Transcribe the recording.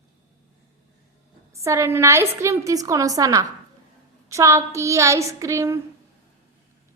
సరే, నేను ice cream తీసుకొని వస్తానా? Chalky ice cream.